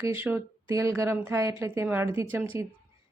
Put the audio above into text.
તેલ ગરમ થાય એટલે તેમાં અડધી ચમચી.